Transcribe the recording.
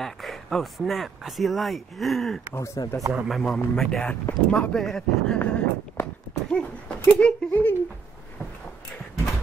Back. Oh snap, I see a light. Oh snap, that's not my mom or my dad. My bad.